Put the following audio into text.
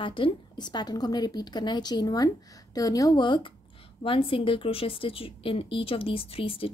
Pattern, इस pattern को हमने repeat करना है। Chain 1, turn your work, 1 single crochet stitch in each of these 3 stitches.